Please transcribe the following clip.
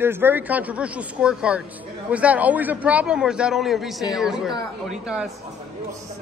There's very controversial scorecards. Was that always a problem, or is that only in recent years? Ahorita.